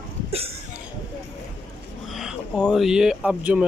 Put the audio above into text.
और ये अब जो मैं